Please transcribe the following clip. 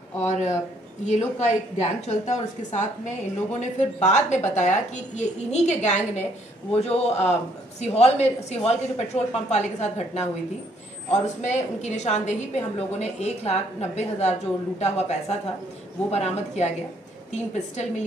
और ये लोग का एक गैंग चलता है और उसके साथ में इन लोगों ने फिर बाद में बताया कि ये इन्हीं के गैंग ने वो जो सिहौल के जो पेट्रोल पंप वाले के साथ घटना हुई थी और उसमें उनकी निशानदेही पे हम लोगों ने 1,90,000 जो लूटा हुआ पैसा था वो बरामद किया गया। 3 पिस्टल मिली।